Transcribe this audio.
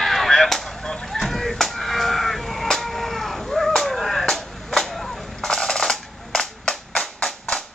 Arrest on prosecution.